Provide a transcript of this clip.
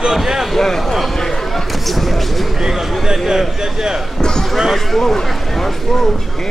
Go jab. There you go. Do that jab. Do that jab. March forward. March forward.